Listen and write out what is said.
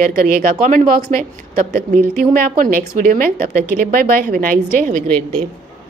करिएगा comment box में। तब तक मिलती हूँ मैं आपको नेक्स्ट वीडियो में, तब तक के लिए bye bye, have a nice day, have a great day.